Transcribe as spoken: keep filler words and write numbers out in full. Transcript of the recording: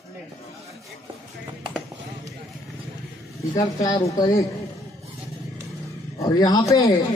इधर चार ऊपर एक, और यहाँ पे।